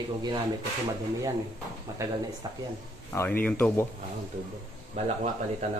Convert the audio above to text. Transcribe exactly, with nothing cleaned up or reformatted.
Hindi ko ginamit kasi madumi yan eh. Matagal na stock yan. Oh, hindi yung tubo. Ah, ang tubo. Balak ko nga palitan.